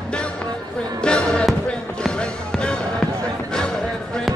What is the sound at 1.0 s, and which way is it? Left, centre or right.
Music, centre.